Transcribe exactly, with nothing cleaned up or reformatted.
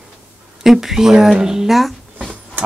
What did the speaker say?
Et puis euh, là.